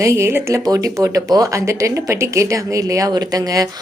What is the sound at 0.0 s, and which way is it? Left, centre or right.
Speech, right.